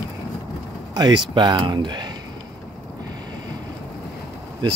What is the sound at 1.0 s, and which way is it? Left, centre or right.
Speech, right.